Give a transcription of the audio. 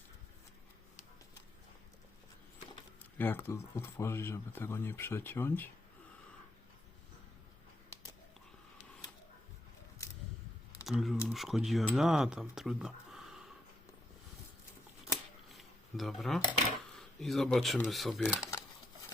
Jak to otworzyć, żeby tego nie przeciąć? Już uszkodziłem, a tam trudno. Dobra. I zobaczymy sobie.